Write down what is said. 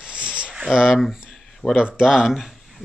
What I've done